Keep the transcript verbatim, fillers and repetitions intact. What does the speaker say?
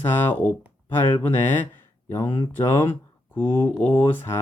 사오팔분의 영 점 구오사.